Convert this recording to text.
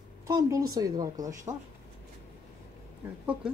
Tam dolu sayıdır arkadaşlar. Evet, bakın.